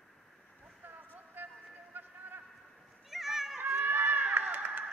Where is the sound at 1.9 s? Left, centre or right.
Right.